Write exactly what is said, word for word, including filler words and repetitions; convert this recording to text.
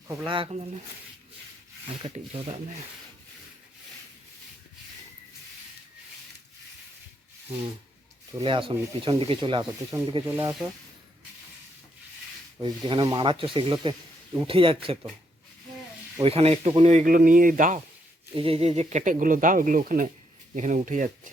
খোবলা এখন আর কাটিজ ᱡᱚᱫᱟᱜ ᱢᱮ। হুম, চলে আসো, পিছন দিকে চলে আসো, পিছন দিকে চলে আসো। ওই যেখানে মারাচ্ছ সেগুলোতে উঠে যাচ্ছে তো, ওইখানে একটুখানি ওইগুলো নিয়ে দাও। এই যে এই যে এই যে কেটেগুলো দাও, ওইগুলো ওখানে যেখানে উঠে যাচ্ছে।